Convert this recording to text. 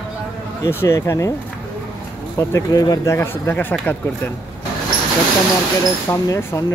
এসে এখানে প্রত্যেক রবিবার দেখা সাক্ষাৎ করতেন। চট্টা মার্কেটের সামনে স্বর্ণের।